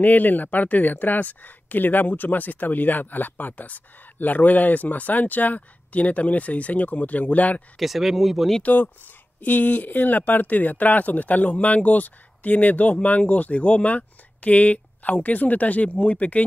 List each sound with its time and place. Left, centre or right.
0.0 s speech: left
7.8 s speech: centre
8.6 s speech: left